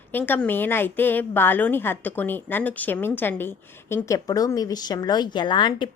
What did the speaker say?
ఇంకా మీనా అయితే బాలుని హత్తుకుని, నన్ను క్షమించండి, ఇంకెప్పుడు మీ విషయంలో ఎలాంటి